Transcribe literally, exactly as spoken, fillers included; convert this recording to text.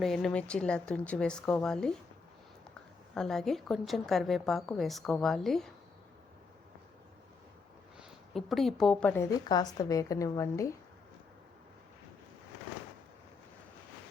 ఎండుమిర్చి ఇలా తుంచి వేసుకోవాలి. అలాగే కొంచెం కరివేపాకు వేసుకోవాలి. ఇప్పుడు ఈ పోపు అనేది కాస్త వేగనివ్వండి.